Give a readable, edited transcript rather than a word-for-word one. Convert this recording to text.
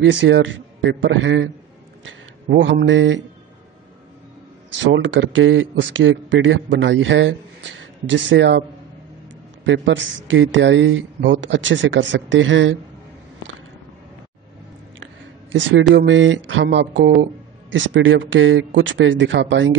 Previous year paper हैं वो हमने सोल्व करके उसकी एक पीडीएफ बनाई है, जिससे आप पेपर्स की तैयारी बहुत अच्छे से कर सकते हैं। इस वीडियो में हम आपको इस पीडीएफ के कुछ पेज दिखा पाएंगे।